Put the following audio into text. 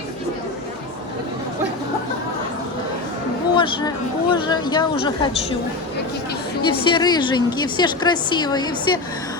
Боже, боже, я уже хочу. И все рыженькие, и все ж красивые, и все.